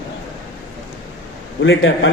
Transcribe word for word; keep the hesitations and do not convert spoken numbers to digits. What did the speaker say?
உள்ளிட்ட.